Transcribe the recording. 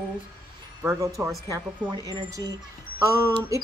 Virgo, Taurus, Capricorn energy. It